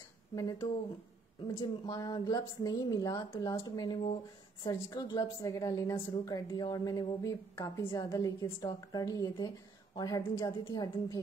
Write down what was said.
मैंने तो मुझे ग्लव्स नहीं मिला तो लास्ट में मैंने वो सर्जिकल ग्लव्स वगैरह लेना शुरू कर दिया और मैंने वो भी काफ़ी ज़्यादा लेके स्टॉक कर लिए थे और हर दिन जाती थी, हर दिन फेंक।